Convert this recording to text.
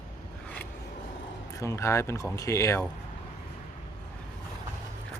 ช่วงท้ายเป็นของ KL.